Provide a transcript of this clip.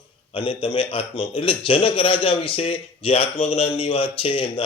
અને તમે આત્મ, એટલે જનક રાજા વિશે જે આત્મજ્ઞાનની વાત છે, એમના.